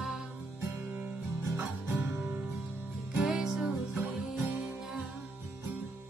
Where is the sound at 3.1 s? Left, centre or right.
Centre.